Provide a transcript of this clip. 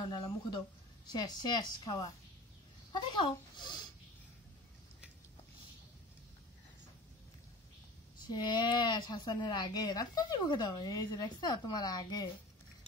না, মুখে দাও। শেষ শেষ খাওয়া, হাতে খাও। শেষ হাসানের আগে। তাড়াতাড়ি মুখে দাও। এই যে দেখছো, তোমার আগে।